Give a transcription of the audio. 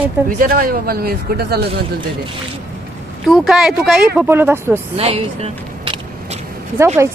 तर. विचारा माझ्या बाबाला, मी कुठं चाललो म्हणतो ते. तू काय फपलत असतोस? नाही, विचारा. जाऊ काय?